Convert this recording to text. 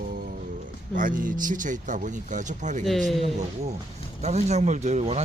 많이 치우쳐 있다 보니까 초파리가 네. 심는 거고 다른 작물들 원하.